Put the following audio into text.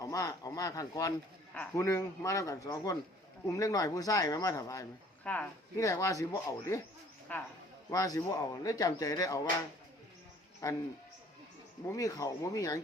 เอามาข้างก่อน ค่ะ ผู้หนึ่งมานำกันสองคน อุ้มเล็กน้อยผู้ชายมาถวายไหม ค่ะ ที่แรกว่าสิบ่เอาดิ ค่ะ ว่าสิบ่เอาเลยจำใจได้เอาว่า อันบ่มีข้าวบ่มีหยัง